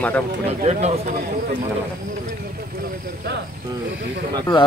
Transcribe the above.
ಮಾತಾಡ್ಬಿಟ್ಬಿಡಿ.